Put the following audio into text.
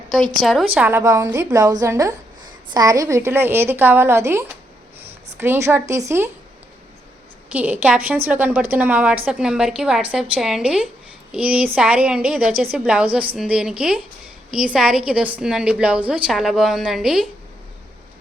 తో ఇచ్చారు. చాలా బాగుంది బ్లౌజ్ అండ్ శారీ. వీటిలో ఏది కావాలో అది స్క్రీన్ షాట్ తీసి క్యాప్షన్స్లో కనపడుతున్న మా వాట్సాప్ నెంబర్కి వాట్సాప్ చేయండి. ఇది శారీ అండి. ఇది వచ్చేసి బ్లౌజ్ వస్తుంది దీనికి. ఈ శారీకి ఇది వస్తుందండి బ్లౌజు. చాలా బాగుందండి.